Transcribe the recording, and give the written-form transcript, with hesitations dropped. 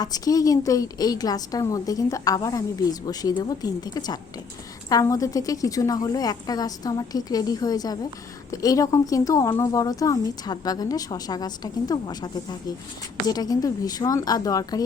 আজকেই কিন্তু এই গ্লাসটার মধ্যে কিন্তু আবার আমি বীজ বসিয়ে দেবো 3 থেকে 4টে। তার মধ্যে থেকে কিছু না হলেও একটা গাছ তো আমার ঠিক রেডি হয়ে যাবে। তো এইরকম কিন্তু অনবরত আমি ছাদ বাগানে শশা গাছটা কিন্তু বসাতে থাকি, যেটা কিন্তু ভীষণ দরকারি।